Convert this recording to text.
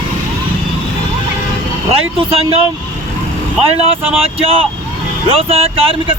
రైతు సంఘం, మహిళా సమాఖ్య, వ్యవసాయ కార్మిక.